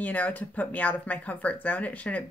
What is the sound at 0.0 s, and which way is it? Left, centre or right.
Speech, left.